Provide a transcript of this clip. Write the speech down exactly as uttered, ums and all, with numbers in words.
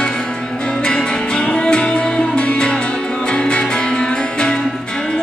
On and on and on we are, come out and out again.